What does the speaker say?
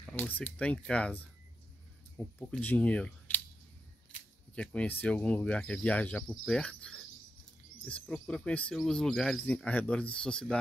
Para você que está em casa, com pouco dinheiro, e quer conhecer algum lugar, quer viajar por perto, você procura conhecer alguns lugares ao redor de sua cidade.